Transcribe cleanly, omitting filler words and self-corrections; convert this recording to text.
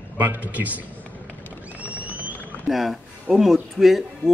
Back to Kisii. Na omotwe.